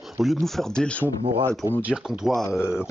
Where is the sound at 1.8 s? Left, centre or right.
Centre.